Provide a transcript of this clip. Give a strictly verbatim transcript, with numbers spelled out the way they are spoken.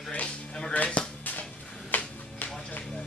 Grace, Emma Grace. Watch out.